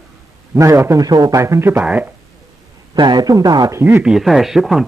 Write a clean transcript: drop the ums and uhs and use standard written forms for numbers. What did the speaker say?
那要增收100%。在重大体育比赛实况。